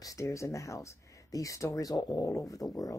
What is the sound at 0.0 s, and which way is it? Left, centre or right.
Speech, left.